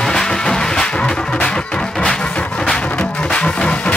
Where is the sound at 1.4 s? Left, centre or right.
Centre.